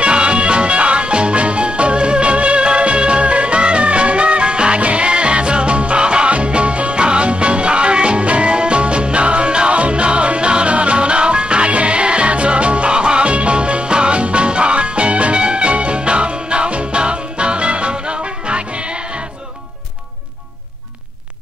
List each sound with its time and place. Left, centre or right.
0.0 s music: right